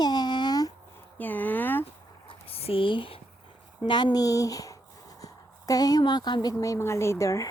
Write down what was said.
Yeah. See? Nani. Kaya yung mga kambing may mga leader.